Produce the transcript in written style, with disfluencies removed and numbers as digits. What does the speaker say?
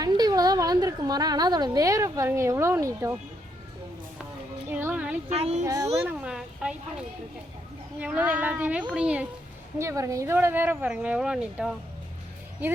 தண்டு இவ்வளோதான் வளர்ந்துருக்கு மரம். ஆனால் அதோட வேரை பாருங்கள் எவ்வளோ நீட்டம். இதெல்லாம் அழிக்கிறதுக்காக தான் நம்ம ட்ரை பண்ணிக்கிட்டு இருக்கேன். இங்கே எவ்வளோ எல்லாத்தையுமே பிடிங்க. இங்கே பாருங்கள், இதோட வேரை பாருங்களேன் எவ்வளோ நீட்டம். இது.